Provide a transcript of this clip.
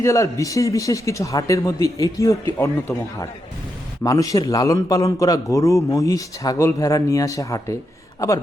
জেলার বিশেষ বিশেষ কিছু হাটের মধ্যে এটিও একটি অন্যতম হাট। মানুষের লালন পালন করা গরু, মহিষ, ছাগল, ভেড়া নিয়ে আসে হাটে। আবার।